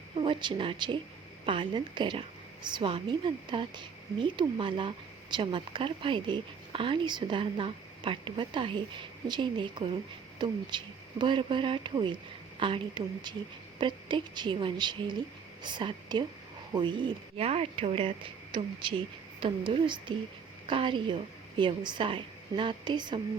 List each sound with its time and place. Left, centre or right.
0.2 s a woman's voice: centre